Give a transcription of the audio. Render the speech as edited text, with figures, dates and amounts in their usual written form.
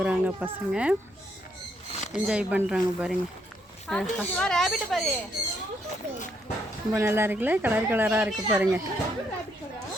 பசங்க என்ஜாய் பண்ணுறாங்க பாருங்க. அழகா. ரொம்ப நல்லா இருக்குல்ல? கலர் கலராக இருக்குது பாருங்க.